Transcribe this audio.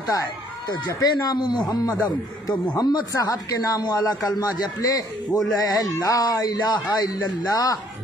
है। तो जपे नाम मुहम्मदम, तो मोहम्मद साहब के नाम वाला कलमा जप ले, वो है ला इलाहा इल्लल्लाह।